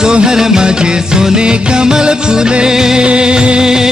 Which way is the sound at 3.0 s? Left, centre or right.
Right.